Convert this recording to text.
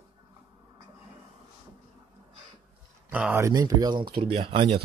А ремень привязан к трубе. А нет.